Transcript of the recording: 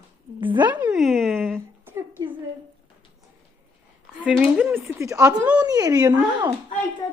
Güzel mi? Çok güzel. Sevindin mi Stitch? Atma onu yere, yanına al. Ay.